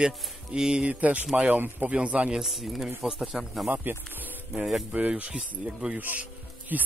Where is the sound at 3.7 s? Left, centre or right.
Right; by 6.0 s centre.